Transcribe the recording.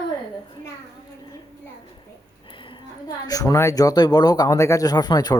সোনাই যতই বড় হোক আমাদের কাছে সবসময় ছোট।